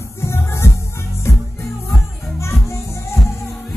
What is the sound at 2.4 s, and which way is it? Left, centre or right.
Music, left.